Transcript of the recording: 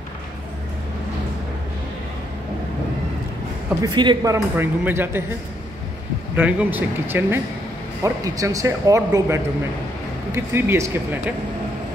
अभी फिर एक बार हम ड्राइंग रूम में जाते हैं, ड्राइंग रूम से किचन में और किचन से और दो बेडरूम में, क्योंकि 3 BHK flat है।